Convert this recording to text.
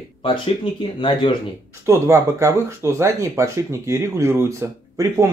Подшипники надежнее. Что два боковых, что задние подшипники регулируются. При помощи